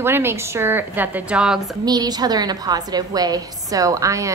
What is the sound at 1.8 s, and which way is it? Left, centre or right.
A woman's voice, centre.